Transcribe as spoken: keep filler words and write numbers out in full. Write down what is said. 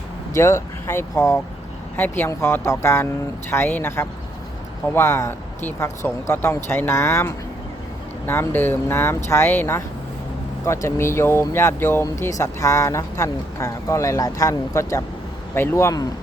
เยอะให้พอให้เพียงพอต่อการใช้นะครับ เพราะว่าที่พักสงฆ์ก็ต้องใช้น้ำ น้ำดื่มน้ำใช้นะ ก็จะมีโยมญาติโยมที่ศรัทธานะท่านอ่าก็หลาย ๆ ท่านก็จะไปร่วม